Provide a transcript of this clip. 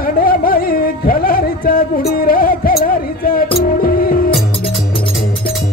माई खलारीचा गुडी रे, खलारीचा गुडी।